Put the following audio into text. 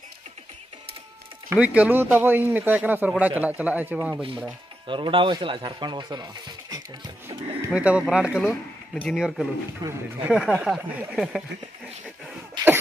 ᱱᱩᱭ ᱠᱟᱹᱞᱩ ᱛᱟᱵᱚ ᱤᱧ ᱢᱮᱛᱟᱭ ᱠᱟᱱᱟ ᱥᱚᱨᱜᱚᱲᱟ ᱪᱟᱞᱟᱜ, ᱪᱟᱞᱟᱜ ᱟᱭ ᱪᱮ ᱵᱟᱝᱟ ᱵᱟᱹᱧ ᱵᱟᱲᱟᱭᱟ᱾ ᱥᱚᱨᱜᱚᱲᱟ ᱵᱟᱭ ᱪᱟᱞᱟᱜ, ᱡᱷᱟᱲᱠᱷᱚᱸᱰ ᱵᱚ ᱥᱮᱱᱚᱜᱼᱟ᱾ ᱱᱩᱭ ᱛᱟᱵᱚ ᱵᱨᱟᱱᱰ ᱠᱟᱹᱞᱩ, ᱱᱩᱭ ᱡᱩᱱᱤᱭᱚᱨ ᱠᱟᱹᱞᱩ᱾